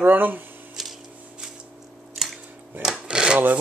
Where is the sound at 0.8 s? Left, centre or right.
Centre.